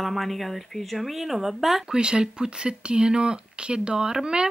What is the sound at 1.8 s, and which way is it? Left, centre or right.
Speech, right.